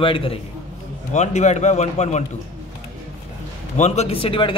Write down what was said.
Divide करेंगे 1 divide by 1.12। 1 को किससे डिवाइड?